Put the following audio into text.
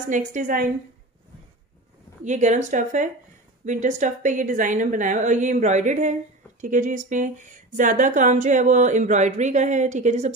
Next design, ये गर्म stuff है, विंटर स्टफ़ पे ये डिज़ाइन हम बनाया और ये एम्ब्रॉयडर्ड है, ठीक है जी। इसमें ज़्यादा काम जो है वो एम्ब्रॉयडरी का है, ठीक है जी। सब।